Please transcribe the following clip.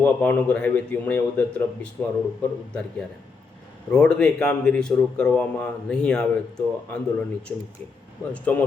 ભાવનગર હાઈવેથી ઉમણિયાવદર તરફ બિસ્માર રોડ ઉપર ઉદ્ધાર ક્યારે? રોડની કામગીરી શરૂ કરવામાં નહીં આવે તો આંદોલનની ચીમકી. બસ ચોમાસું.